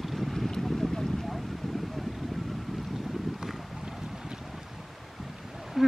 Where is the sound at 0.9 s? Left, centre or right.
Centre.